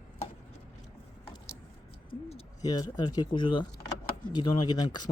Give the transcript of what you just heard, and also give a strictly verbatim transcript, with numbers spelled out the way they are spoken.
Diğer erkek ucu da gidona giden kısmı.